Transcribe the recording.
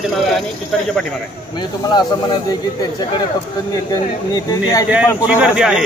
पाठीमागं आहे आणि तुतारीच्या पाठीमागं आहे. म्हणजे तुम्हाला असं म्हणायचं आहे की त्यांच्याकडे फक्त नेत्यांची गर्दी आहे.